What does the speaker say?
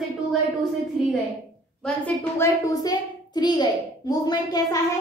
से 2 गए, 2 से 3 गए, 1 से 2 गए, 2 से 3 गए। मूवमेंट कैसा है?